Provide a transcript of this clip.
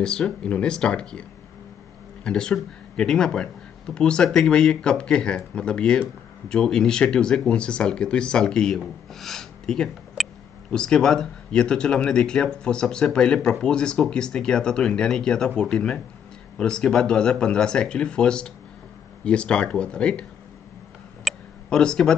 Minister इन्होंने start किया। Understood, getting my point? तो पूछ सकते हैं कि भाई ये कब के है, मतलब ये जो इनिशिएटिव्स है कौन से साल के, तो इस साल के ही है वो, ठीक है। उसके बाद ये तो चलो हमने देख लिया। सबसे पहले प्रपोज इसको किसने किया था, तो इंडिया ने किया था 14 में, और उसके बाद 2015 से एक्चुअली फर्स्ट ये स्टार्ट हुआ था, राइट। और उसके बाद।